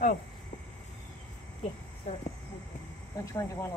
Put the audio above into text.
Oh. Yeah, sorry. Which one do you want to?